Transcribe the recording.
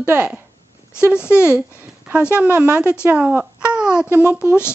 对？是不是？好像妈妈的脚啊？怎么不是？